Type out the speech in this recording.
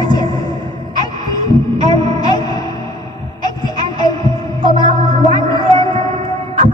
Which is 80 and 8 80 and 8,1 million.